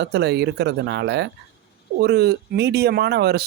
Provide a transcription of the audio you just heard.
இருக்கிறதுனால ஒரு மீடியமான வருஷம்.